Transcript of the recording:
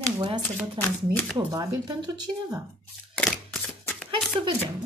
Nevoia să vă transmit probabil pentru cineva. Hai să vedem.